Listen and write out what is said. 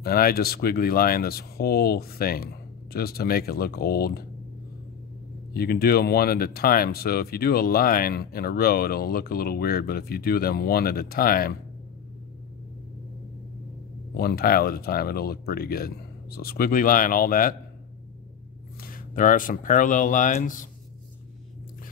And I just squiggly line this whole thing just to make it look old. You can do them one at a time. So if you do a line in a row, it'll look a little weird, but if you do them one at a time, one tile at a time, it'll look pretty good. So squiggly line, all that. There are some parallel lines.